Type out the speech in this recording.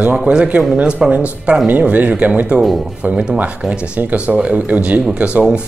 Mas uma coisa que, pelo menos para mim, eu vejo que foi muito marcante, assim, que eu digo que eu sou um